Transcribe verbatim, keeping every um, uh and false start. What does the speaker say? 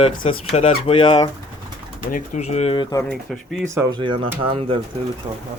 Chcę sprzedać, bo ja... Bo niektórzy tam mi ktoś pisał, że ja na handel tylko.